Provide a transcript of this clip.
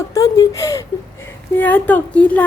ต้น ยาตกยีรา